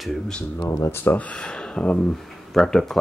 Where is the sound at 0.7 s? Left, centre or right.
Left.